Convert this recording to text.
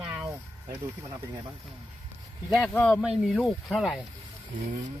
นาว แล้วดูที่มะนาวเป็นยังไงบ้าง ทีแรกก็ไม่มีลูกเท่าไหร่ อืม